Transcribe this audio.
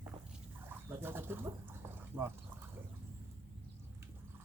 เราจะกระตึ๊บบ่ บ่